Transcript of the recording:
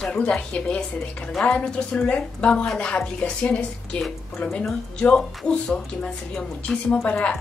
Ruta GPS descargada en nuestro celular, vamos a las aplicaciones que por lo menos yo uso, que me han servido muchísimo para